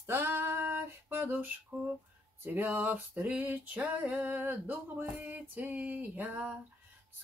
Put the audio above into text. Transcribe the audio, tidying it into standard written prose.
Ставь подушку, тебя встречает дух бытия.